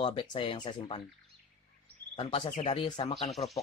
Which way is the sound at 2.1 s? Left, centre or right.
Left.